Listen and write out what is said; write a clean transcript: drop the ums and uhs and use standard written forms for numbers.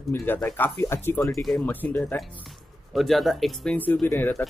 मिल जाता है। काफ़ी अच्छी क्वालिटी का ये मशीन रहता है और ज़्यादा एक्सपेंसिव भी नहीं रहता।